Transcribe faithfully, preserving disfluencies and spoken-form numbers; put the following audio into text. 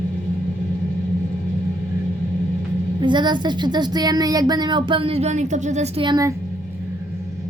Zaraz też przetestujemy, jak będę miał pełny zbiornik, to przetestujemy.